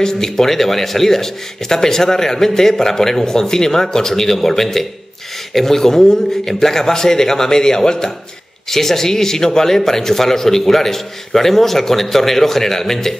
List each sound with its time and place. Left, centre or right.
0.0 s speech: centre